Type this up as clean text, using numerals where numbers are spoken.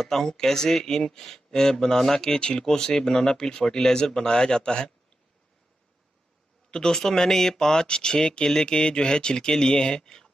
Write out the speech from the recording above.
हूँ कैसे इन बनाना के छिलकों से बनाना पील फर्टिलाइज़र बनाया जाता है। तो दोस्तों, मैंने ये 5-6 केले के जो है छिलके लिए हैं।